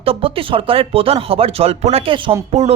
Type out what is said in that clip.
অন্তর্বর্তী সরকারের প্রধান হবার জল্পনাকে সম্পূর্ণ।